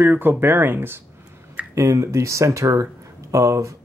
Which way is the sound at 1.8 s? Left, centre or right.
Right.